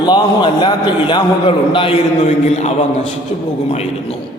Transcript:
അള്ളാഹു അല്ലാത്ത ഇലാഹുകൾ ഉണ്ടായിരുന്നുവെങ്കിൽ അവ നശിച്ചു പോകുമായിരുന്നു.